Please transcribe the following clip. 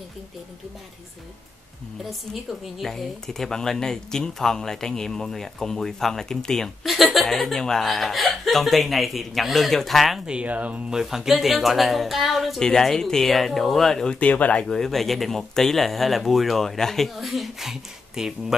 Nền kinh tế đứng thứ ba thế giới. Đấy là suy nghĩ của mình như thế. Thì theo bạn Linh này, 9 phần là trải nghiệm mọi người ạ, còn 10 phần là kiếm tiền. Đấy, nhưng mà công ty này thì nhận lương theo tháng thì 10 phần kiếm tiền gọi là cao, thì đấy thì đủ đủ tiêu với lại gửi về gia đình một tí là thế là vui rồi đấy. Thì.